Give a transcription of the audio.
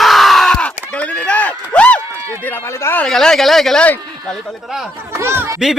Galing ni Bibi! Woo! Hindi na palitan. Galing, galing, galing. Lalito, lito na. Bibi.